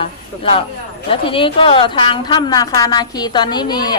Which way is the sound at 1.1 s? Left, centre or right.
Centre.